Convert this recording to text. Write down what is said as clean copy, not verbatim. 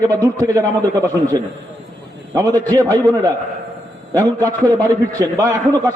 বা দূর থেকে যারা আমাদের কথা শুনছেন, আমাদের যে ভাই বোনেরা এখন কাজ করে বাড়ি ফিরছেন বা এখনো কাজ।